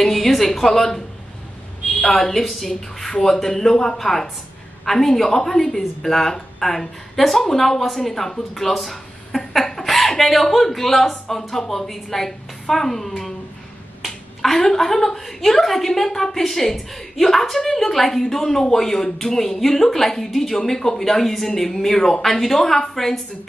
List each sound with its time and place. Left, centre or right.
0.0 s a woman's voice: centre
2.1 s a woman's voice: centre
3.0 s a sound: centre
3.4 s a woman's voice: centre
14.0 s finger snapping: centre
14.6 s a woman's voice: centre